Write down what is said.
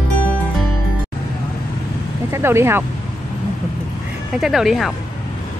Cái chắc đầu đi học. Cái chắc đầu đi học.